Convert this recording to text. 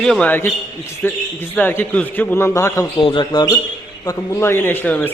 Ama erkek, ikisi de erkek gözüküyor. Bundan daha kalıplı olacaklardır. Bakın bunlar yeni eşlememesi.